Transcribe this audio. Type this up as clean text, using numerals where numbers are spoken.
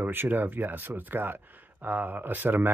So it should have, yeah, so it's got a set of